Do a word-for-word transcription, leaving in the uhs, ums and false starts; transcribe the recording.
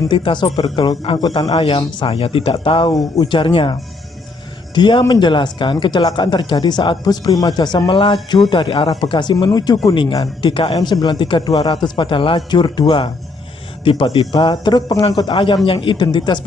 Identitas sopir truk angkutan ayam saya tidak tahu, ujarnya. Dia menjelaskan kecelakaan terjadi saat bus Primajasa melaju dari arah Bekasi menuju Kuningan di K M sembilan tiga dua ratus pada lajur dua. Tiba-tiba truk pengangkut ayam yang identitas